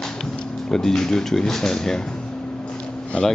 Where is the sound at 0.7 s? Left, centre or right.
Centre.